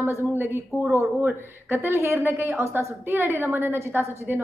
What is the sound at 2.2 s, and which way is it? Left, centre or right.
Speech, right.